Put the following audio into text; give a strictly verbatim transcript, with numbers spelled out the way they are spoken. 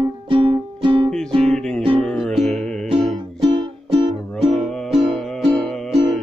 He's eating your eggs. Hurrah.